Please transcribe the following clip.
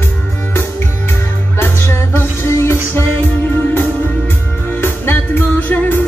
Patrzę w oczy jesieni, nad morzem.